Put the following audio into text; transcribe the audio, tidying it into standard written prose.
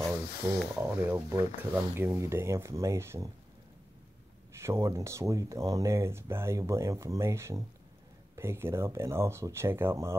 Call it full audio book because I'm giving you the information short and sweet on there. It's valuable information. Pick it up and also check out my